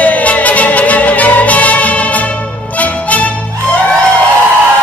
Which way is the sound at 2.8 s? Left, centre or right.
Left.